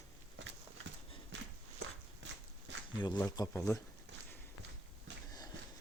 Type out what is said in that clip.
Yollar kapalı.